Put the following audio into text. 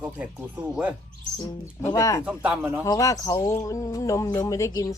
ก็เผ็ดกูสู้เว้ย เพราะว่า มันจะกินส้มตำอ่ะเนาะ เพราะว่าเขานมไม่ได้กิน